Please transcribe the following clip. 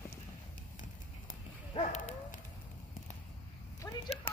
What did you